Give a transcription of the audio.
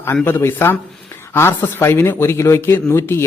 50 പൈസ. RSS 5-ന് ഒരു കിലോയ്ക്ക് 100.